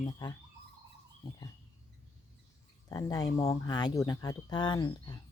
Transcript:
นะคะ นี่ค่ะ ท่านใดมองหาอยู่นะคะ ทุกท่านค่ะ